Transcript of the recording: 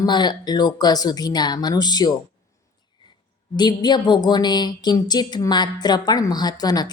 બ્રહ્મલોક સુધીના મનુષ્યો દિવ્ય ભોગોને કિંચિત માત્ર પણ મહત્વ નથી.